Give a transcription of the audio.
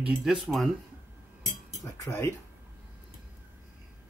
Give this one a try.